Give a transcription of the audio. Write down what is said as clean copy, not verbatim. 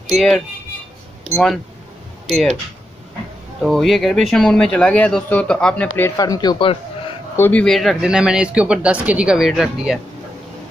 Tier 1 tier. तो ये calibration mode में चला गया दोस्तों। तो आपने प्लेटफार्म के ऊपर कोई भी वेट रख देना है। मैंने इसके ऊपर 10 kg का वेट रख दिया है।